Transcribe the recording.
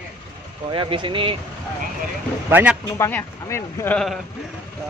Pokoknya bis ini banyak penumpangnya. Amin.